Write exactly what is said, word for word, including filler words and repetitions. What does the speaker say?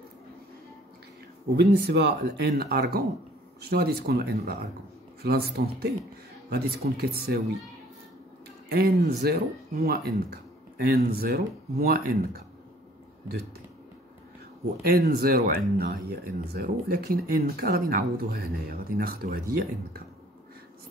وبالنسبة ل N argon، شنو غادي تكون N argon في l'instant t؟ غادي تكون كتساوي N zéro moins N K، N zéro moins N K de t. و N zéro عندنا هي N zéro، لكن N K غادي نعوضوها هنايا، غادي ناخدو هادي هي N K.